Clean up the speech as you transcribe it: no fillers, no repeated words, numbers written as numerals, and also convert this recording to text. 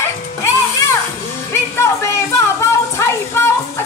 哎对，恁兜卖肉包、菜包。啊。